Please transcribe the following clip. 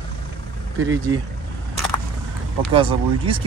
Впереди. Показываю диски.